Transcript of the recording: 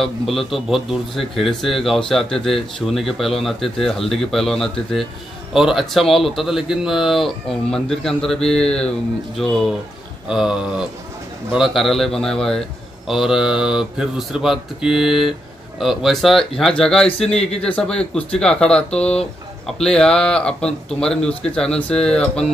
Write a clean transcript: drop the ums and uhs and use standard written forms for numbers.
बोले तो बहुत दूर से, खेड़े से, गांव से आते थे, शिवने के पहलवान आते थे, हल्दी के पहलवान आते थे और अच्छा माहौल होता था। लेकिन मंदिर के अंदर अभी जो बड़ा कार्यालय बनाया हुआ है और फिर दूसरी बात कि वैसा यहाँ जगह ऐसी नहीं है कि जैसा भाई कुश्ती का अखाड़ा, तो अपने यहाँ अपन तुम्हारे न्यूज़ के चैनल से अपन।